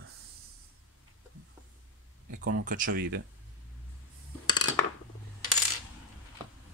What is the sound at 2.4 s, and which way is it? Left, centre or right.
Speech, right.